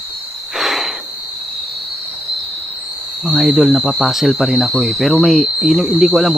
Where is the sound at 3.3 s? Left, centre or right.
Centre.